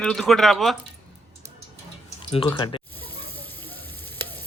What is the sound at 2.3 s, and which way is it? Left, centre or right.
Water, centre.